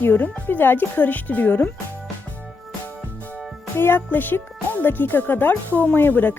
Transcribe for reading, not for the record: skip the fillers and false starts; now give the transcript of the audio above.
Diyorum. Güzelce karıştırıyorum. Ve yaklaşık 10 dakika kadar soğumaya bırakacağım.